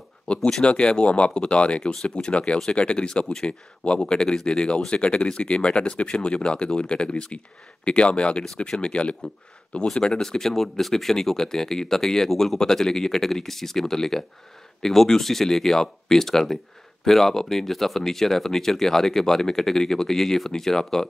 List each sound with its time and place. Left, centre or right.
0.4 s speech: centre